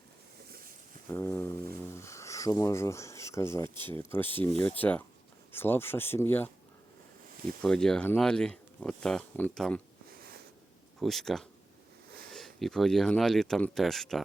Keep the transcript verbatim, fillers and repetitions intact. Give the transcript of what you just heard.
Е, Що можу сказати про сім'ї? Оця слабша сім'я. І по діагоналі, ота, вон там пуська. І по діагоналі там теж та.